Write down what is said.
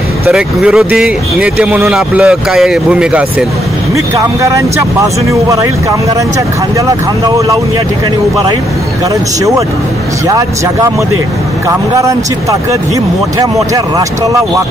तर एक विरोधी नेते म्हणून आपलं काय भूमिका असेल? मी कामगारांच्या बाजूने उभा राहील, कामगारांच्या खांद्याला खांदा लावून या ठिकाणी उभा राहील, कारण शेवट या जगामध्ये कामगारांची ताकद ही मोठ्या मोठ्या राष्ट्राला.